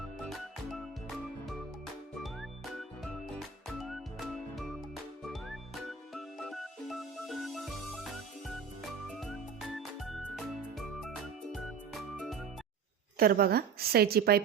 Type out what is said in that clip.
तर बघा, सईची.